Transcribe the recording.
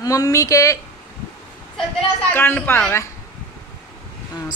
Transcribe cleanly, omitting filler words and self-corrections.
Mummy के 17 साल। कान पावे। हाँ।